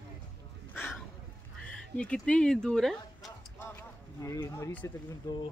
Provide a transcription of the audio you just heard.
ये कितनी दूर है? ये मरी से तकरीबन 2।